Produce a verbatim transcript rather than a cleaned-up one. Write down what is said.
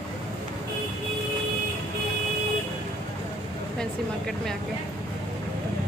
Fancy market में आके।